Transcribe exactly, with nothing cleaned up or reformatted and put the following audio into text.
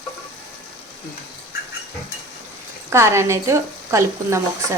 కారాన్ని అయితే కలుపుకుందాం ఒకసారి.